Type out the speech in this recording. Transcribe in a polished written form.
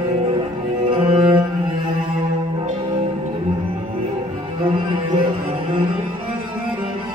(no speech)